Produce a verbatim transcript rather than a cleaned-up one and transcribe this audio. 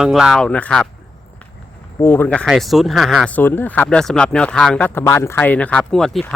องลาวนะครับ ปูเพิ่นก็ให้ศูนย์ห้าห้าศูนย์นะครับและสำหรับแนวทางรัฐบาลไทยนะครับงวดที่ผ่าน